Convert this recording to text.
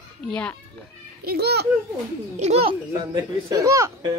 Iya. Ibu. Ibu. Santai bisa. Ibu.